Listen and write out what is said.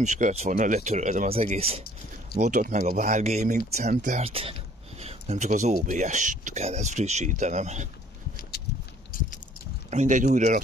Is kellett volna letörölnöm az egész botot, meg a Wargaming Centert. Nem csak az OBS-t kellett frissítenem. Mindegy, újra.